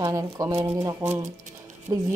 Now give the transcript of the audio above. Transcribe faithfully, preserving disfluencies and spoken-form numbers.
Channel ko. Meron din akong review.